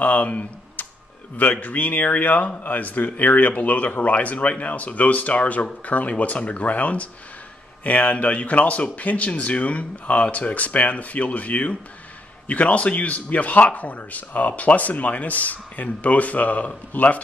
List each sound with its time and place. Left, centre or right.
0.0 s tick-tock: left
1.4 s a man's voice: left